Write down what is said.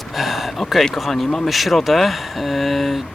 Ok, kochani, mamy środę.